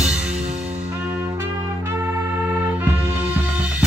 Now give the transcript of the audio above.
(no speech)